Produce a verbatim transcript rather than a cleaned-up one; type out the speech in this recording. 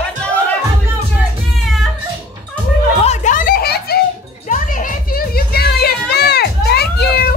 What, don't it hit you? Don't it hit you? You feel your spirit. Thank you.